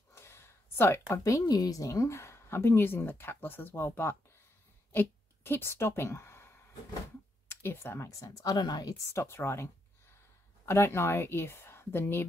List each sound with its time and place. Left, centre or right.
0.1 s a woman's voice: left
4.9 s a sound: left
7.4 s speech: left
8.1 s speech: left
8.9 s speech: left